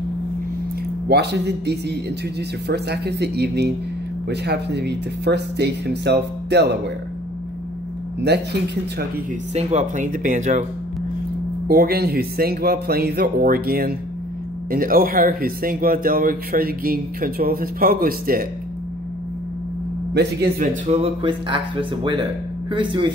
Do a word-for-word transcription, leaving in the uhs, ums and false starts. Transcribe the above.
Washington, D C introduced the first act of the evening, which happened to be the first state himself, Delaware. Next came Kentucky, who sang while playing the banjo. Oregon, who sang while playing the organ. And Ohio, who sang while Delaware tried to gain control of his pogo stick. Michigan's ventriloquist act was the winner, who is doing